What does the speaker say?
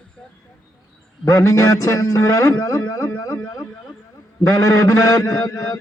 Bowling এ আছেন নুর আলম, দলের অধিনায়ক।